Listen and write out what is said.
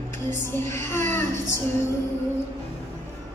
'Cause you have to.